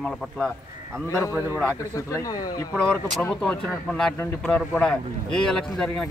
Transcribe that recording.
పట్ల అందరూ ప్రజలు కూడా ఆకర్షితులై ఇప్పటి వరకు ప్రభుత్వం వచ్చినటువంటి నాటి నుండి ఇప్పటి వరకు కూడా ఏ ఎలక్షన్ జరిగిన.